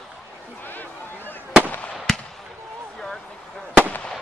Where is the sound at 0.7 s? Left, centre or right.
Left.